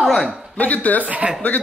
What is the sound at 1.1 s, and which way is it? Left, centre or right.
Speech, right.